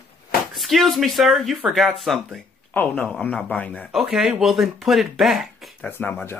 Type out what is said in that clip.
Excuse me, sir, you forgot something. Oh, no, I'm not buying that. Okay, well then put it back. That's not my job.